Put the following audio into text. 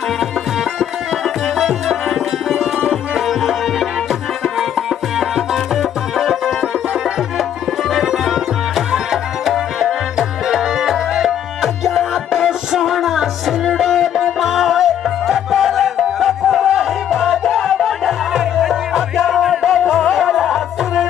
اڳيان تو سهڻا سرڙو نمائي، طبل.